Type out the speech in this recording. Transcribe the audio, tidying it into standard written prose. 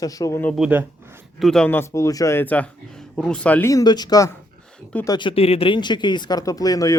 Що воно буде. Тут у нас виходить руса ліндочка. Тут 4 дринчики із картоплиною.